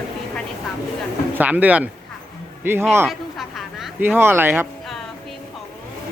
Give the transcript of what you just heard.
ฟรีภายใน3 เดือน 3 เดือน ค่ะ ยี่ห้อ ได้ทุกสาขานะ ยี่ห้ออะไรครับ ฟิล์มของ